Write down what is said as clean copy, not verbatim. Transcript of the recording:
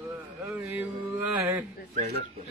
Fairness.